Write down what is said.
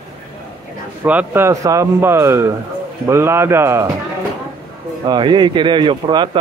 Prata sambal belada. Here you can have your prata.